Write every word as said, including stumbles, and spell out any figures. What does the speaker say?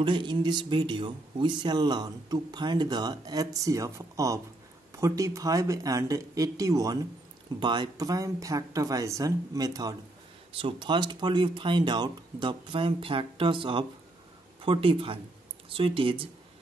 Today in this video we shall learn to find the H C F of forty-five and eighty-one by prime factorization method. So first of all we find out the prime factors of forty-five. So it is